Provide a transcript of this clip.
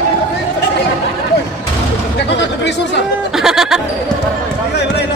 Kako ka compressor sa.